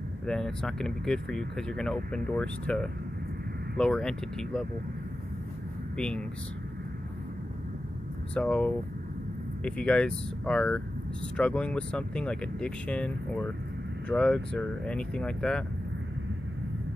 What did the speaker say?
Then it's not going to be good for you because you're going to open doors to lower entity level beings. So if you guys are struggling with something like addiction or drugs or anything like that,